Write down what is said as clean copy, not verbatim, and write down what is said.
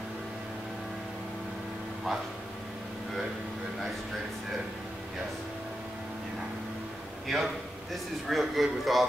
Watch. Good, good, nice straight sit. Yes. Yeah. Heel. This is real good with all